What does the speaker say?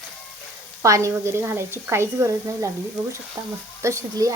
पाणी वगैरे घालायची काहीच गरज नाही लागली. बघू शकता, मस्त शिजली.